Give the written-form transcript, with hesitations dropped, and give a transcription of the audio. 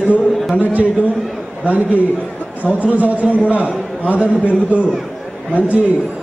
Conduct చేయటం, దానికి సంవత్సరం సంవత్సరం కూడా ఆదరణ పెరుగుతూ మంచి.